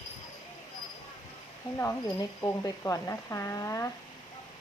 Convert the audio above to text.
ให้น้องอยู่ในกรงไปก่อนนะคะ